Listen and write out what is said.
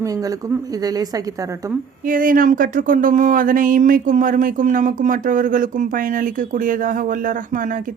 எங்களுக்கும் இதை லேசாக்கி தரட்டும். எதை நாம் கற்றுக்கொண்டோமோ அதனை இம்மைக்கும் மறுமைக்கும் நமக்கும் மற்றவர்களுக்கும் பயனளிக்கக்கூடியதாக வல்ல ரஹ்மானாக்கி.